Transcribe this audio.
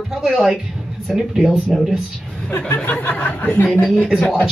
Probably like, has anybody else noticed that Nimmy is watching?